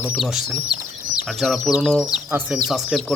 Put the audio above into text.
নতুন আসছেন, আর যারা পুরনো আছেন সাবস্ক্রাইব।